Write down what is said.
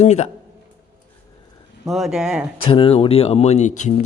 입니다. 뭐대? 저는 우리 어머니.